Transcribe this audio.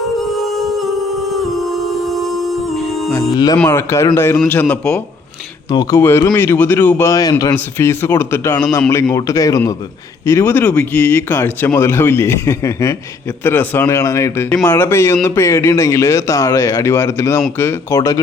നല്ല മഴക്കാരുണ്ടായിരുന്നു ചെന്നപ്പോൾ. നോക്ക്, വെറും 20 രൂപ എൻട്രൻസ് ഫീസ് കൊടുത്തിട്ടാണ് നമ്മൾ ഇങ്ങോട്ട് കയറുന്നത്. 20 രൂപയ്ക്ക് ഈ കാഴ്ച മുതലാവില്ലേ? എത്ര രസമാണ് കാണാനായിട്ട്. ഈ മഴ പെയ്യുന്ന പേടിയുണ്ടെങ്കിൽ താഴെ അടിവാരത്തിൽ നമുക്ക് കൊട.